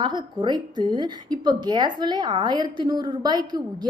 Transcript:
குறைத்து இப்போ கேஸ் விலை 1100 ரூபாய்க்கு.